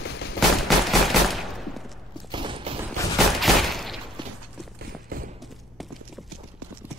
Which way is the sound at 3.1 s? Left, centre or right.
Centre.